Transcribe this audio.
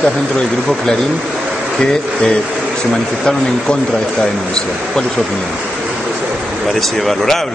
Dentro del grupo Clarín que se manifestaron en contra de esta denuncia. ¿Cuál es su opinión? Me parece valorable.